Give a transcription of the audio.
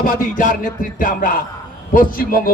যার নেতৃত্বে আমরা পশ্চিমবঙ্গ।